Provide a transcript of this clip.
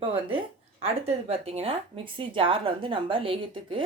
இப்போ வந்து அடுத்தது பார்த்திங்கன்னா மிக்சி ஜாரில் வந்து நம்ம லேகியத்துக்கு.